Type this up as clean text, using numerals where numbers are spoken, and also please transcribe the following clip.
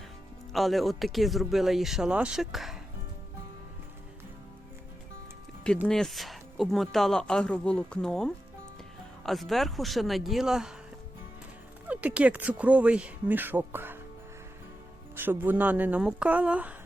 Але от такий зробила їй шалашик. Під низ обмотала агроволокном, а зверху ще наділа, ну, такий як цукровий мішок, щоб вона не намокала.